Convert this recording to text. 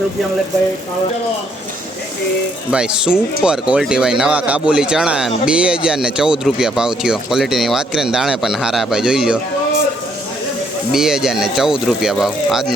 ભાઈ super quality ભાઈ, નવા કાબુલી ચણા 2014 રૂપિયા ભાવ થયો. ક્વોલિટીની વાત કરીએ ને દાણે પણ હારા ભાઈ, જોઈ લો. 2014 રૂપિયા ભાવ આજનો.